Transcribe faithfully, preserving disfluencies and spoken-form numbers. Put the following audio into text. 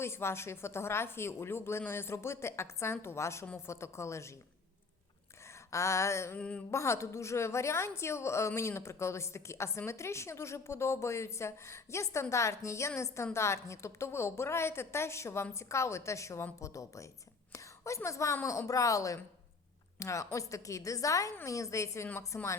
Вашої фотографії улюбленої зробити акцент у вашому фотоколажі. Багато дуже варіантів. Мені, наприклад, ось такі асиметричні дуже подобаються. Є стандартні, є нестандартні. Тобто ви обираєте те, що вам цікаво, і те, що вам подобається. Ось ми з вами обрали ось такий дизайн. Мені здається, він максимально